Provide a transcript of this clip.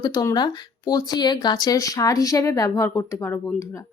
তোমরা পচিয়ে গাছের সার হিসেবে ব্যবহার করতে পারো বন্ধুরা।